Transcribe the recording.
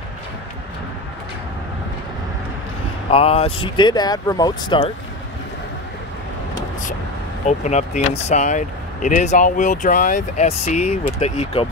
She did add remote start. Let's open up the inside. It is all-wheel drive SE with the Eco.